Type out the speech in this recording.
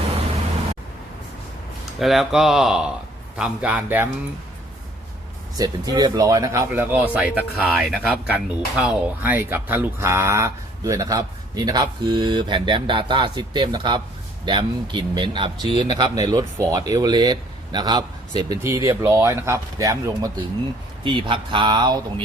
แล้วก็ ทำการ damp เสร็จเป็นที่เรียบร้อยนะครับ แล้วก็ใส่ตะข่ายนะครับกันหนูเข้าให้กับท่านลูกค้าด้วยนะครับ นี่นะครับคือแผ่น damp Data System นะครับ damp กลิ่นเหม็นอับชื้นนะครับในรถ Ford Everest นะครับ เสร็จเป็นที่เรียบร้อยนะครับ damp ลงมาถึงที่พักเท้าตรงนี้